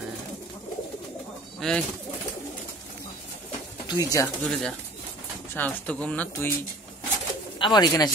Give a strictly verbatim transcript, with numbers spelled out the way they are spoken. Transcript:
এই তুই যা, দূরে যা, সাহস তো কম না তুই। আবার এখানে।